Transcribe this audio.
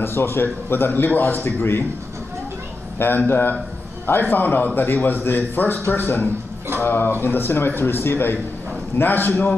Associate with a liberal arts degree. And I found out that he was the first person in the CNMI to receive a National